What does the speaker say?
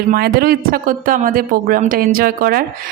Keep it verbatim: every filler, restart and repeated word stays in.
মায়েদেরও ইচ্ছা করতো আমাদের প্রোগ্রামটা এনজয় করার।